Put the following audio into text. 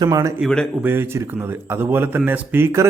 ഇവിടെ ഉപയോഗിച്ചിരിക്കുന്നത്. അതുപോലെ തന്നെ സ്പീക്കർ.